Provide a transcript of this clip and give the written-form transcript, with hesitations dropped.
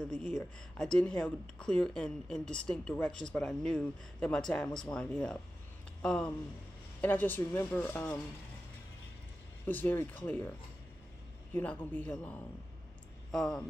Of the year. I didn't have clear and distinct directions, but I knew that my time was winding up. And I just remember it was very clear. You're not going to be here long.